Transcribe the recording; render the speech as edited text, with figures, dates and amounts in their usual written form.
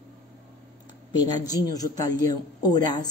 Penadinho, Jotalhão, Horácio.